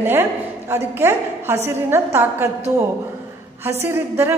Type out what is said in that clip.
ಅದಕ್ಕೆ ಹಸಿರಿನ ತಾಕತ್ತು. ಹಸಿರಿದ್ದರೆ.